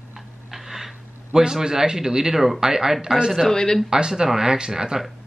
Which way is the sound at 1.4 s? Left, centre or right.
Centre.